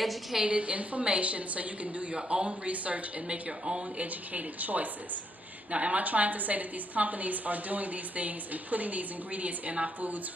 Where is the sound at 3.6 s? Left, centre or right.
Right.